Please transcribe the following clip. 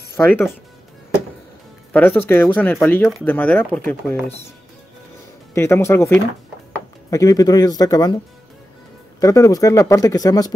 Faritos. Para estos que usan el palillo de madera, porque pues necesitamos algo fino. Aquí mi pintura ya se está acabando. Trata de buscar la parte que sea más